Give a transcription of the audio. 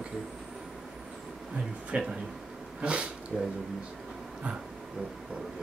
Okay. Are you fat? Are you? Huh? Yeah, he's obese. Ah. No, not really.